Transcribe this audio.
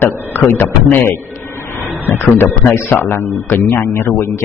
ទឹកឃើញតែភ្នែក ឃើញតែភ្នែកសក់ឡើងកញ្ញាញ់រួញ។